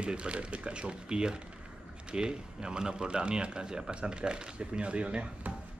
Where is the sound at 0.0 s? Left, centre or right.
Right.